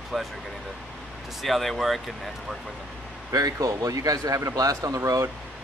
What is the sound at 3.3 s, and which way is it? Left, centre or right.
A man's voice, right.